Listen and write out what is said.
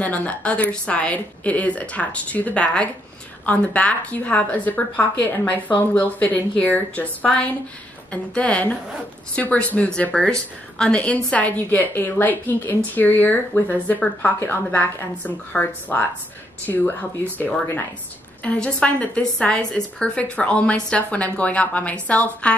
Then on the other side, it is attached to the bag. On the back, you have a zippered pocket, and my phone will fit in here just fine. And then super smooth zippers. On the inside, you get a light pink interior with a zippered pocket on the back and some card slots to help you stay organized. And I just find that this size is perfect for all my stuff when I'm going out by myself.